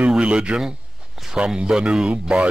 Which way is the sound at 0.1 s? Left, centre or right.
Centre.